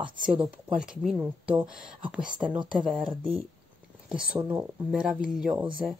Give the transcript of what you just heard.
Dopo qualche minuto a queste note verdi che sono meravigliose.